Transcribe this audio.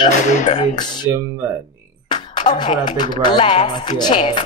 Gotta get your money. Okay, last chance.